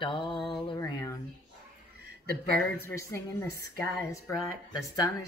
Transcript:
All around. The birds were singing, the sky is bright, the sun is